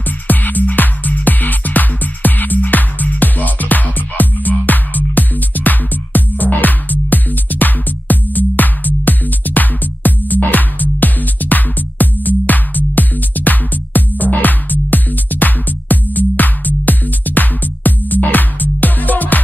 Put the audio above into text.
(no speech)